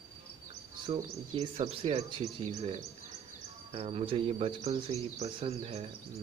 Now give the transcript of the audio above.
सो ये सबसे अच्छी चीज़ है। मुझे ये बचपन से ही पसंद है।